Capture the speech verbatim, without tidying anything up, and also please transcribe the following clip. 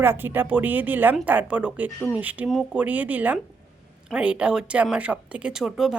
রাখিটা পরিয়ে দিলাম, তারপর ওকে একটু মিষ্টি মুখ করিয়ে দিলাম। আর এটা হচ্ছে আমার সবথেকে ছোটো।